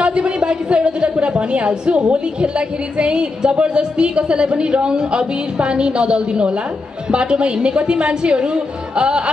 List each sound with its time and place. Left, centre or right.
0.0 s a woman's voice: right